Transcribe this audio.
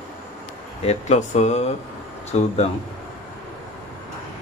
ఎట్లా వస్తుందో చూద్దాం.